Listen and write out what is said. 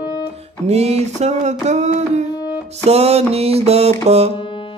नी सा गा रे सा नी दा पा।